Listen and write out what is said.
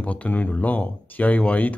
버튼을 눌러 DIY.